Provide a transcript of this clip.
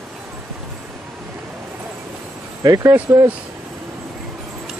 Merry Christmas!